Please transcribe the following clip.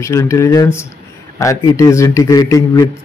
Intelligence, and it is integrating with